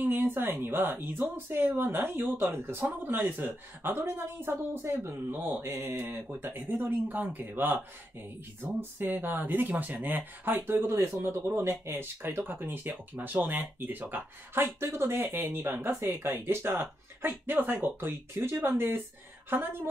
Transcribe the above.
塩酸塩には依存性はないよとあるんですけど、そんなことないです。アドレナリン作動成分の、こういったエフェドリン関係は、依存性が出てきましたよね。はい。ということで、そんなところをね、しっかりと確認しておきましょうね。いいでしょうか。はい。ということで、2番が正解でした。はい。では最後、問い90番です。鼻に